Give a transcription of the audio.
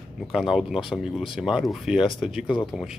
No canal do nosso amigo Lucimar, o Fiesta Dicas Automotivas.